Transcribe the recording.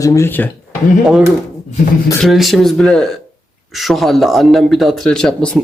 Acımayacak ki. Ama traliçemiz bile şu halde. Annem bir daha trileçe yapmasını.